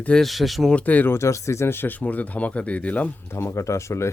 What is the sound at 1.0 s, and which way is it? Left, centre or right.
Speech, left.